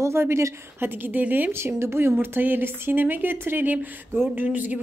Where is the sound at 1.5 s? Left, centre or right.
Right.